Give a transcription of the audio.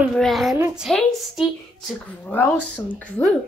Ran tasty to grow some grew.